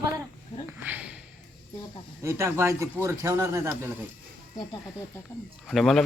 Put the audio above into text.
हे टाक बाई, ते पोरं ठेवणार नाहीत आपल्याला काही. आणि मला.